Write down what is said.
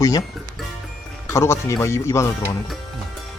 보이냐? 가루 같은 게 막 입안으로 들어가는 거.